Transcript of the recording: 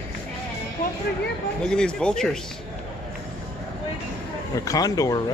Look at these vultures. Or condor, right?